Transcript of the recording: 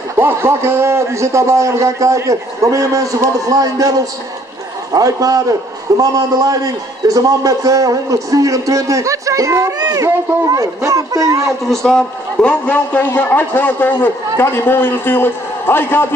Bart Bakker die zit daarbij en we gaan kijken. Nog meer mensen van de Flying Devils. Uit Maden, de man aan de leiding is de man met 124. Bram Veldhoven, met een T wel te verstaan. Bram Veldhoven uit Veldhoven. Kan niet mooi natuurlijk. Hij gaat.